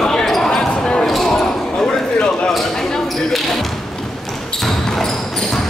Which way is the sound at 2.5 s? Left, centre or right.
Centre.